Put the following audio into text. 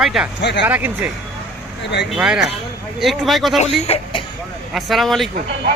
ছয়টা। কারা কিনছে? ভাইরা। একটু ভাই কথা বলি। আসসালামু আলাইকুম।